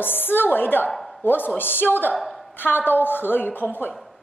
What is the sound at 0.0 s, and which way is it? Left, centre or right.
Speech, left.